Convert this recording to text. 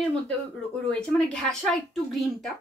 এর মধ্যে রয়েছে, মানে ঘ্যাসা একটু গ্রিনটা।